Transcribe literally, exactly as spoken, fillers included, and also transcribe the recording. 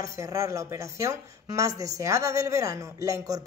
Cerrar la operación más deseada del verano, la incorporación.